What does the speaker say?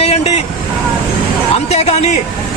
చేయండి. అంతేగాని.